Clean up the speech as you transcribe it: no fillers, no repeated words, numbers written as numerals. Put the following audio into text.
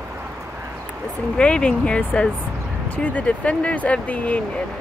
This engraving here says, "To the defenders of the Union."